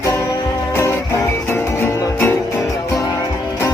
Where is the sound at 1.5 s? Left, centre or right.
Left.